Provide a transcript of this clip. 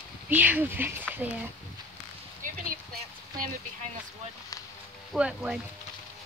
We have a fence there. Do you have any plants planted behind this wood? What wood?